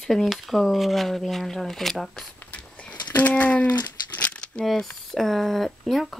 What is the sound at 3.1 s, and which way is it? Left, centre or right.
Speech, left.